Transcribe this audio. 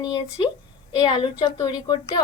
নিয়েছি। এই আলুর চপ তৈরি করতে।